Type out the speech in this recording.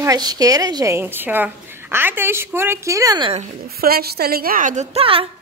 Churrasqueira, gente, ó. Ai, tá escuro aqui, Leonardo. O flash tá ligado? Tá.